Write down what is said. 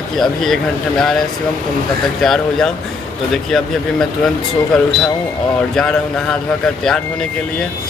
कि अभी 1 घंटे में आ रहे हैं शिवम, तुम तब तक तैयार हो जाओ। तो देखिए अभी अभी मैं तुरंत सोकर उठा हूँ और जा रहा हूँ नहा धोकर तैयार होने के लिए।